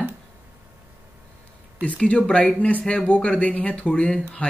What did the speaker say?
इसकी जो ब्राइटनेस है वो कर देनी है थोड़ी हाई।